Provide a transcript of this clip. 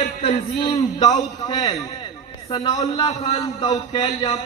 तंजीम दाऊद खैल, सनाउल्लाह खान दाऊद खैल यहाँ।